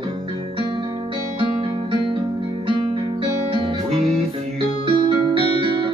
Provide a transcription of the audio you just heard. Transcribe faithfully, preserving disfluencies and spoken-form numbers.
With you.